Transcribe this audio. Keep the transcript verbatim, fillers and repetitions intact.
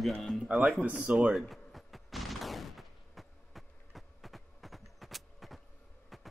Gun. I like this sword.